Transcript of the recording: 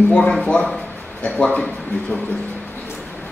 Important for aquatic resources.